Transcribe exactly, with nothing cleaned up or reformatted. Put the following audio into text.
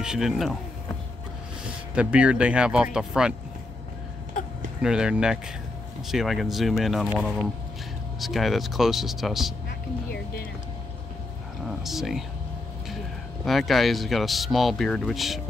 You didn't know. The beard they have off the front under their neck. Let's see if I can zoom in on one of them. This guy that's closest to us. That can be your dinner. Uh, let's see. That guy has got a small beard, which